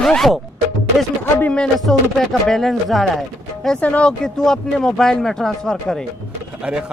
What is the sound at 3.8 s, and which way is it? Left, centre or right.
Speech, centre.